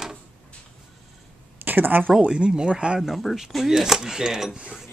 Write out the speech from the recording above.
Can I roll any more high numbers, please? Yes, you can.